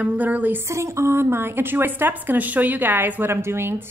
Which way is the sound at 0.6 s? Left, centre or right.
Right.